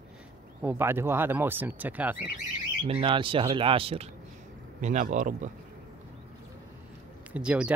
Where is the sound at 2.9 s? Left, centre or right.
Right.